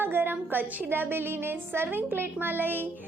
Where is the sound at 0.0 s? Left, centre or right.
Right.